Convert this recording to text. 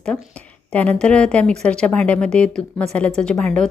त्यानंतर त्या मिक्सरच्या भांड्यामध्ये मसाल्याचं जे भांडं होतं.